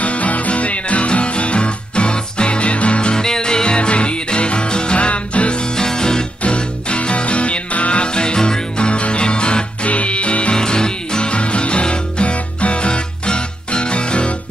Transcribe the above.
I'm gonna stay now, gonna stay there nearly every day. I'm just in my bedroom, in my cave.